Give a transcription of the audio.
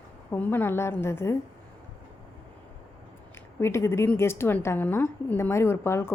ரொம்ப நல்லா இருந்தது. வீட்டுக்கு திடீர்னு கெஸ்ட்டு வந்துட்டாங்கன்னா இந்த மாதிரி ஒரு பால்.